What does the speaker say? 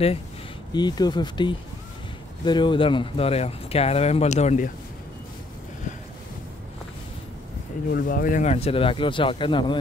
E250 ഇതൊരു ഇതാണ്, എന്താ പറയുക, കാരവാൻ പോലത്തെ വണ്ടിയാണ്. ഇതിന്റെ ഉൾഭാഗം ഞാൻ കാണിച്ചത്. ബാക്കിൽ കുറച്ച് ആൾക്കാർ നടന്നു.